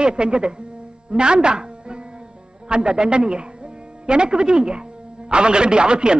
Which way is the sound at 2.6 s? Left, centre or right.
Right.